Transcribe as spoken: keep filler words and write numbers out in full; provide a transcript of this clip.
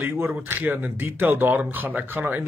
Hieroor moet gee en in detail daarin gaan. Ek gaan nou eintlik.